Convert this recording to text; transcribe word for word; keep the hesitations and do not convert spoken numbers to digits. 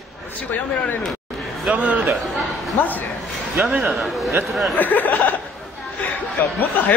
仕事辞められる？やめるで。マジで？やめなな、やってない。もっと早。